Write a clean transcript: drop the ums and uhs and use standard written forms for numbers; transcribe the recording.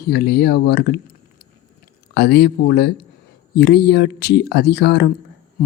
ஆவார்கள். அதேபோல இறையாட்சி அதிகாரம்.